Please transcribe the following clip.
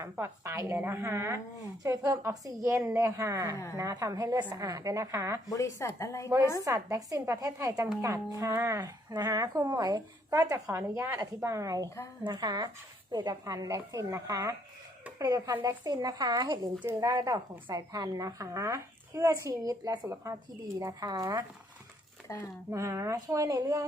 ปลอดไตเลยนะคะ ช่วยเพิ่มออกซิเจนด้วยค่ะนะทำให้เลือดสะอาดด้วยนะคะ บริษัทอะไรคะ บริษัทแด็กซินประเทศไทยจำกัดค่ะนะคะครูหมวยก็จะขออนุญาตอธิบาย ค่ะ นะคะผลิตภัณฑ์แด็กซินนะคะ ผลิตภัณฑ์แด็กซินนะคะ เห็ดหลินจือรากและดอกของสายพันธุ์นะคะ เพื่อชีวิตและสุขภาพที่ดีนะคะ ค่ะ นะคะช่วยในเรื่อง